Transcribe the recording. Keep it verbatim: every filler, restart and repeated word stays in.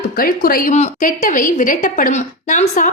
குறையும், கெட்டவை விரட்டப்படும். நாம்.